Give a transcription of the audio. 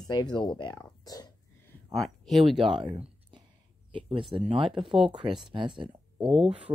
Save's all about. Alright, here we go. It was the night before Christmas and all